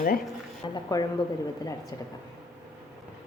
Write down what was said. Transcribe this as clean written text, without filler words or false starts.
നല്ല കുഴമ്പ് പരുവത്തിൽ അരച്ചെടുക്കാം.